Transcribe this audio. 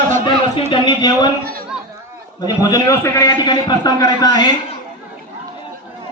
सध्या नसतील त्यांनी जेवण म्हणजे भोजन व्यवस्थेकडे या ठिकाणी प्रस्थान करायचं आहे.